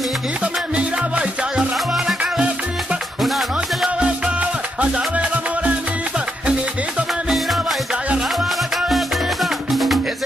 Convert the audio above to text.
Miquito me miraba y se agarraba la cabecita. Una noche yo besaba a Chabela morenita. El miquito me miraba y se agarraba la cabecita. Ese